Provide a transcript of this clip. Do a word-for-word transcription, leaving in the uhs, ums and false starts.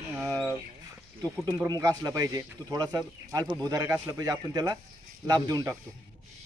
तो कुटुंब प्रमुख असला पाहिजे, तो थोडासा अल्पभूधारक असला पाहिजे, आपण त्याला लाभ देऊन टाकतो.